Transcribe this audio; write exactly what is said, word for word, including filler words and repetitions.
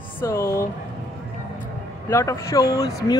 So lot of shows, music.